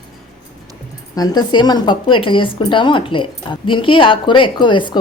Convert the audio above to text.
అంత సేమ్ మనం పప్పు ఎట్లా చేసుకుంటామో అట్లే. దీనికి ఆకుకూర ఎక్కువ వేసుకో.